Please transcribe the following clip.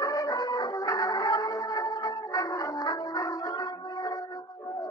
(no speech)